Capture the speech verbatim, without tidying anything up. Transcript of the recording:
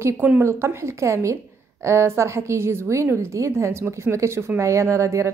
كيكون من القمح الكامل. آه صراحة كيجي زوين ولذيذ. ها نتوما كيف ما كتشوفوا معايا أنا راه دايرة.